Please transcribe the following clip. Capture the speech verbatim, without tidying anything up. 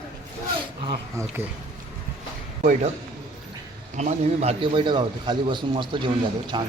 Okay. बैठक आम्हाला नेहमी भारतीय बैठक आवडते. खाली बसून मस्त जेवण जातो, छान.